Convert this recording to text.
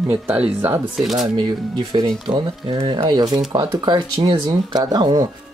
Metalizada, sei lá, meio diferentona. Aí, ó, vem quatro cartinhas em cada um.